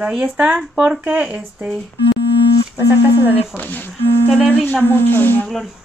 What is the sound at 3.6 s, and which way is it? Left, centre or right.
A woman's voice, left.